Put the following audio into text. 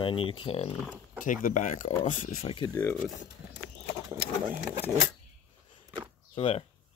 Then you can take the back off if I could do it with both of my hands here. So there.